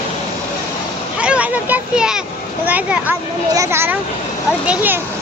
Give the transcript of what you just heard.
Hello guys, सब कैसी है? तो गाइस आज मैं मेला जा रहा हूँ और देख ले।